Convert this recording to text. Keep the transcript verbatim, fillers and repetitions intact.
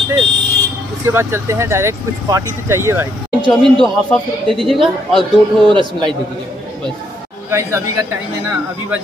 उसके बाद चलते हैं डायरेक्ट, कुछ पार्टी तो चाहिए भाई। चाउमीन दो हाफ हाफ दे दीजिएगा और दो ठो रसमलाई दे दीजिएगा बस। गाइस अभी का टाइम है ना, अभी बज।